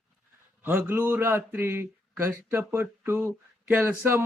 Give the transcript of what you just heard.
ಹಗಲು ರಾತ್ರಿ ಕಷ್ಟಪಟ್ಟು ಕೆಲಸ.